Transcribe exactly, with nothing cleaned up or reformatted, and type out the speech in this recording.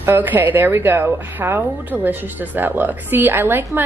Okay, there we go. How delicious does that look? See, I like my